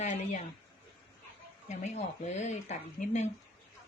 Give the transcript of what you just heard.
ได้หรือยัง ยังไม่ออกเลย ตัดอีกนิดนึง